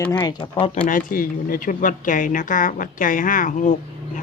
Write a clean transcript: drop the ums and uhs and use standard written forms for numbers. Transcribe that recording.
น้นให้เฉพาะตัวไหนที่อยู่ในชุดวัดใจนะคะ วัดใจ56นะ